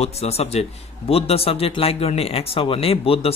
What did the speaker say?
Both the subject like गर्ने x छ भने बोथ the.